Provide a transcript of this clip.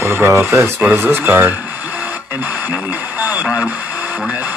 What about this? What is this card?